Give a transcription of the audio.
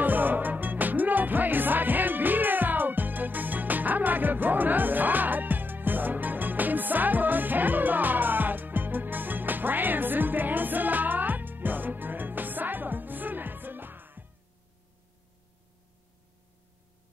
No place I can't beat it out. I'm like a grown-up tot in Cyber Camelot. Prance and dance a lot. Cyber Sir Lancelot.